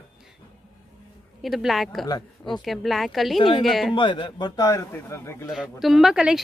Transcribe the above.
ಇದು black. Okay, black ಅಲ್ಲಿ ನಿಮಗೆ ತುಂಬಾ ಇದೆ, ಬರ್ತಾ ಇರುತ್ತೆ ಇದ್ರಲ್ಲಿ ರೆಗ್ಯುಲರ್ ಆಗಿ. ತುಂಬಾ ಕಲೆಕ್ಷನ್.